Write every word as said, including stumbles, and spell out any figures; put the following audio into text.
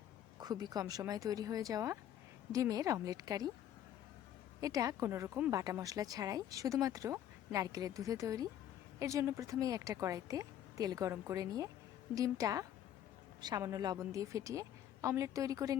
খুবই কম সময় তৈরি হয়ে যাওয়া ডিমের অমলেট কারি। এটা কোনো রকম বাটা মশলা ছাড়াই শুধুমাত্র নারকেলের দুধে তৈরি। এর জন্য প্রথমেই একটা কড়াইতে তেল গরম করে নিয়ে ডিমটা সামান্য লবণ দিয়ে ফেটিয়ে অমলেট তৈরি করে।